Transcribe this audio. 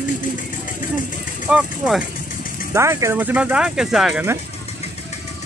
Oh, guck mal. Danke, da muss ich mal Danke sagen, ne?